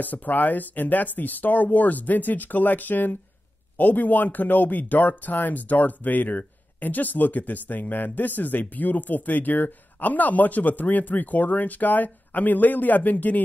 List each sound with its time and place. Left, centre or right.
0.0 s speech: left